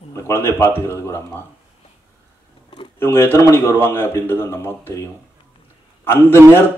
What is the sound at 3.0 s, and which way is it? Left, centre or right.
A man's voice, left.